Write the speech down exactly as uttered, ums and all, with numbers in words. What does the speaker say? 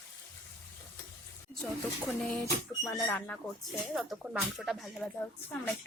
যতক্ষণে টুকটুক মানে রান্না করছে ততক্ষণ মাংসটা ভাজা ভাজা হচ্ছে, আমরা একটু।